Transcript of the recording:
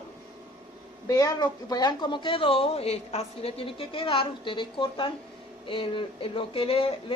Vean cómo quedó, así le tiene que quedar. Ustedes cortan lo que le